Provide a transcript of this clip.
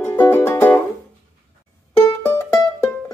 (no speech)